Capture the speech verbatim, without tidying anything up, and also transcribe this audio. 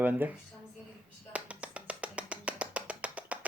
Bende. Konuşacağımız yere gitmiş gelmemişsiniz. Telefonu uzatmadım.